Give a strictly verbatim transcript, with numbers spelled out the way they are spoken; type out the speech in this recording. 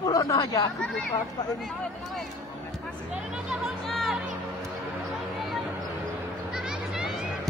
Puluh aja aku lupa apa ini.